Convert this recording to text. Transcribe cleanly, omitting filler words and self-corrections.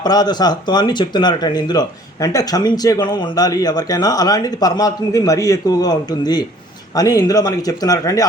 అపరాధ సహత్వాన్ని చెప్తున్నారటండి ఇందులో. అంటే క్షమించే గుణం ఉండాలి ఎవరికైనా, అలాంటిది పరమాత్మకి మరీ ఎక్కువగా ఉంటుంది అని ఇందులో మనకి చెప్తున్నారటండి.